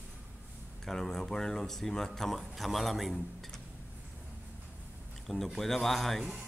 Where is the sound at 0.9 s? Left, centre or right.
Centre.